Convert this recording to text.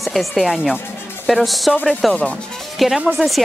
Este año. Pero sobre todo, queremos desear